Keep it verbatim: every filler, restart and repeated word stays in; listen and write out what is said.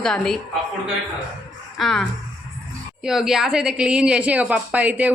ఇగో gas అయితే clean చేసి ఇక పప్పు అయితే.